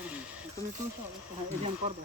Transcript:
তুমি তুলছো? হ্যাঁ, এই যে আমি করবো।